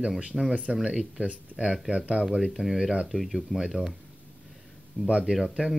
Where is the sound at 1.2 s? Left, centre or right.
Right.